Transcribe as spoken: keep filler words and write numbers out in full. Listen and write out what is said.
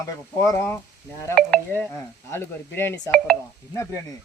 நம்ம இப்போ போகிறோம். நேராக போய் ஆ. ஆளுக்கு ஒரு பிரியாணி சாப்பிட்றோம். என்ன பிரியாணி?